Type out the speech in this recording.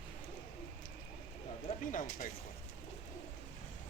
Ta drabina mu pękła.